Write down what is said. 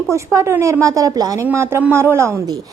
పుష్ప 2 నిర్మాతల ప్లానింగ్ మాత్రం మరోలా ఉంది.